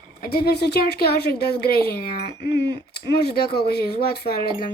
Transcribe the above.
A to jest po prostu ciężki orzech do zgryzienia. Może dla kogoś jest łatwe, ale dla